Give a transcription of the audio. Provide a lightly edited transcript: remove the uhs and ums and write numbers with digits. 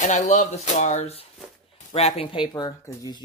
And I love the stars wrapping paper because you